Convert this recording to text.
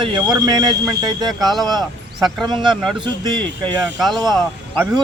ఎవరు మేనేజ్మెంట్ అయితే కాలువ సక్రమంగా నడుసుద్ది, కాలువ అభివృద్ధి.